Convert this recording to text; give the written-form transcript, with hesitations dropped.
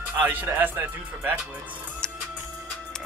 Oh, you should have asked that dude for backwoods.